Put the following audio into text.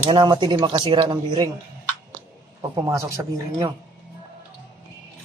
Yan ang matindi makasira ng bearing. Pag pumasok sa bearing nyo.